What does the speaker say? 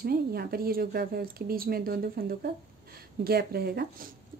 में यहाँ पर ये जो ग्राफ है उसके बीच में दो दो फंदों का गैप रहेगा।